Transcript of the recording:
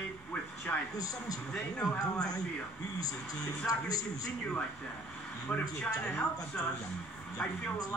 With China. 個心情好唔痛快，於是借酒消愁。點知酒不醉人人自。